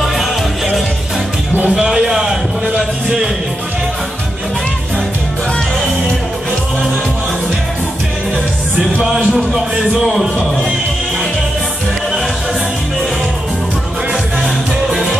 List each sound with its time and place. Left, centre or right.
1.9 s a sound: centre
9.5 s speech: centre
14.4 s music: centre